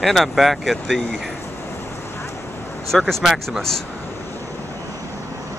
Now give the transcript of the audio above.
And I'm back at the Circus Maximus.